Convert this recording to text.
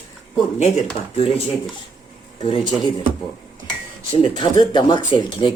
Bu nedir bak, görecedir. Görecelidir bu. Şimdi tadı damak zevkine.